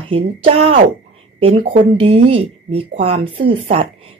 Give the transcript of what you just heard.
เห็นเจ้าเป็นคนดีมีความซื่อสัตย์